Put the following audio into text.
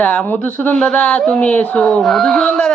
মধুসূদন দাদা তুমি এসো, মধুসূদন দাদা।